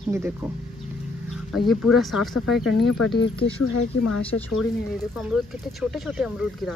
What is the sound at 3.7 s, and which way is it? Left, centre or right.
Speech, left.